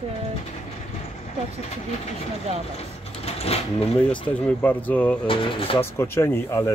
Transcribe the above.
To, co przywieźliśmy dla Was. No my jesteśmy bardzo zaskoczeni, ale